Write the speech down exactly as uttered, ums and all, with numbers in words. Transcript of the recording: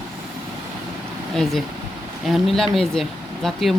এই যে এখন নিলাম এই যে জাতীয়।